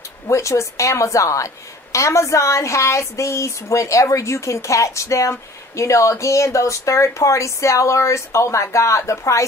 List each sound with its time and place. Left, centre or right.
0.3 s a woman's voice: left